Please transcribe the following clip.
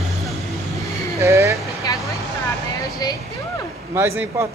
É. Tem que aguentar, né? O jeito. Mas é importante.